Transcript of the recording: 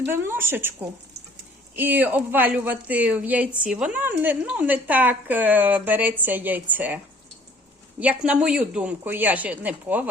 Відбивнушечку і обвалювати в яйці, вона не так береться яйце. Як на мою думку, я ж не повар.